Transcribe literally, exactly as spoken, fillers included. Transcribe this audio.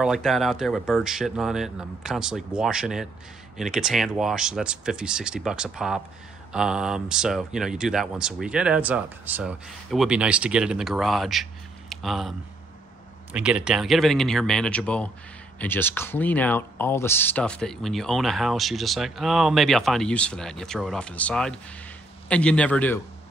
Like that out there with birds shitting on it, and I'm constantly washing it, and it gets hand washed, so that's fifty, sixty bucks a pop. Um, so, you know, you do that once a week, it adds up. So it would be nice to get it in the garage, um, and get it down, get everything in here manageable, and just clean out all the stuff that when you own a house, you're just like, oh, maybe I'll find a use for that. And you throw it off to the side, and you never do.